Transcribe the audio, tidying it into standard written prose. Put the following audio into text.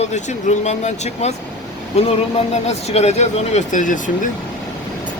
Olduğu için rulmandan çıkmaz. Bunu rulmandan nasıl çıkaracağız onu göstereceğiz şimdi.